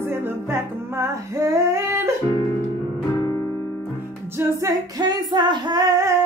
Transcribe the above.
In the back of my head, just in case I had.